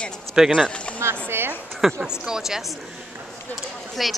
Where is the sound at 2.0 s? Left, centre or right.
Centre.